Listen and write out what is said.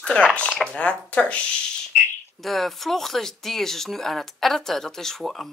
Straks, laters. De vlog die is dus nu aan het editen. Dat is voor een